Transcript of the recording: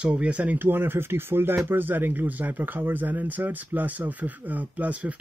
So we are sending 250 full diapers. That includes diaper covers and inserts, plus 50